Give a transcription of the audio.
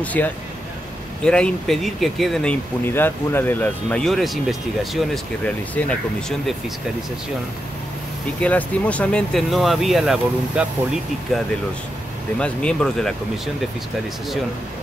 Era impedir que quede en la impunidad una de las mayores investigaciones que realicé en la Comisión de Fiscalización y que lastimosamente no había la voluntad política de los demás miembros de la Comisión de Fiscalización.